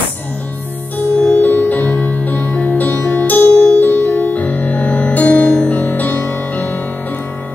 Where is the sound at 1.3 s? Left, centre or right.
Left.